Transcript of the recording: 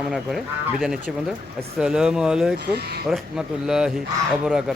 কামনা করে বিদায় নিচ্ছি বন্ধু। আসসালামু আলাইকুম রহমতুল্লাহি ওয়া বারাকাতুহু।